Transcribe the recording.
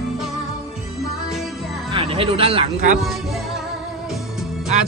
เดี๋ยวให้ดูด้านหลังครับ